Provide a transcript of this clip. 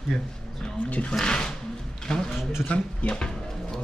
Yeah. 220. How much? 220? Yep.